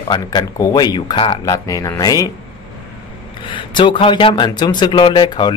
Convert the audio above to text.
ဢွၼ်ၵၼ်ၵူဝ်ဝႆႉယူႇၶႃႈ လၢတ်ႈၼႄၼင်ႇၼႆ။ ၸူဝ်ႈၶၢဝ်းယၢမ်းဢၼ်ၸုမ်းသိုၵ်းလေႃးလႄးၶဝ်